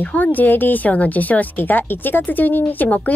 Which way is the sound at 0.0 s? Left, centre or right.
Left.